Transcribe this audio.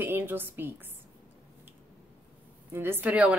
Angel Speaks. In this video, I want